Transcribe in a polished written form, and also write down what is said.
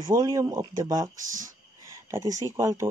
Volume of the box, that is equal to